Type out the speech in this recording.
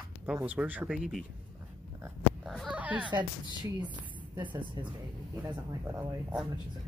Bubbles, where's your baby? He said this is his baby. He doesn't like the boy as much as